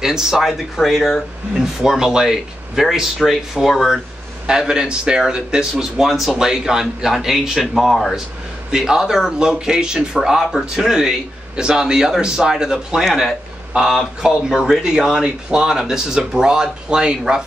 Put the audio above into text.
Inside the crater and form a lake. Very straightforward evidence there that this was once a lake on ancient Mars. The other location for Opportunity is on the other side of the planet, called Meridiani Planum. This is a broad plain, roughly